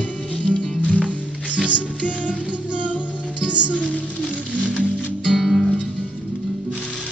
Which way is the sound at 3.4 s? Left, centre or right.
Right.